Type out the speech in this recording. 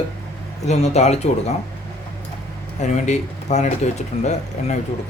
ഇതൊന്ന് താളിച്ചു കൊടുക്കാം. അതിനുവേണ്ടി പാനെടുത്ത് വെച്ചിട്ടുണ്ട്. എണ്ണ ഒഴിച്ച് കൊടുക്കാം.